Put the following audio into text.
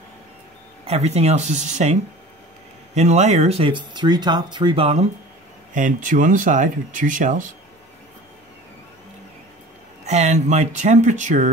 Everything else is the same. In layers, they have 3 top, 3 bottom, and 2 on the side, or 2 shells. And my temperature